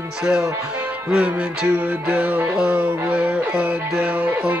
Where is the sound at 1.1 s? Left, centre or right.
Centre.